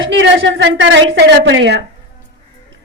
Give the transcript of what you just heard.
रोशनी रोशन सांगता रायट सायडार पळया.